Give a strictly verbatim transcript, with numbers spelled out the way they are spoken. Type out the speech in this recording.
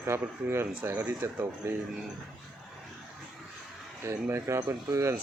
ครับเพื่อนๆแสงอาทิตย์จะตกดิน เห็นไหมครับเพื่อนๆ